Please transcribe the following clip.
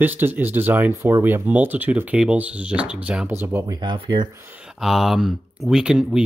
This is designed for, we have multitude of cables. This is just examples of what we have here. We